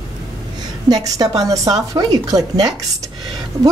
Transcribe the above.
Next up on the software, you click Next.